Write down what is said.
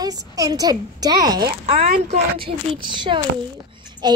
And today I'm going to be showing you a